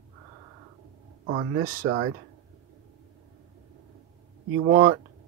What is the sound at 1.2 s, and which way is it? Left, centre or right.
Speech, right.